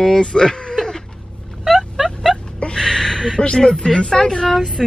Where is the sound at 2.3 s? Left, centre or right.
Centre.